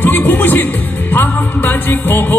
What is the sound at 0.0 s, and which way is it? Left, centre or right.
Music, left.